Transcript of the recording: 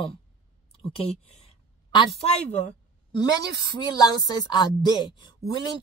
Okay, at Fiverr, many freelancers are there willing.